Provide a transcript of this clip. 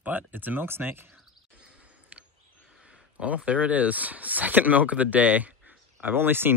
But it's a milksnake. Well, there it is. Second milk of the day. I've only seen